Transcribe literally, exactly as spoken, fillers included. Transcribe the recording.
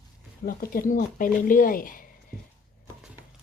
เราก็จะนวดไปเรื่อยๆ